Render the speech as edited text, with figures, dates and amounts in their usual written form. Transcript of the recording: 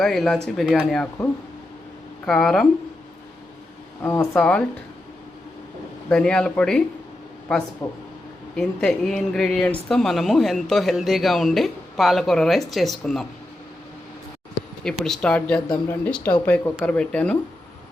ఇలాచి, బిర్యానీ ఆకు, కారం, సాల్ట్, ధనియాల పొడి, పసుపు. ఇంతే. ఈ ఇంగ్రీడియంట్స్తో మనము ఎంతో హెల్తీగా ఉండి పాలకూర రైస్ చేసుకుందాం. ఇప్పుడు స్టార్ట్ చేద్దాం రండి. స్టవ్ పై కుక్కర్ పెట్టాను.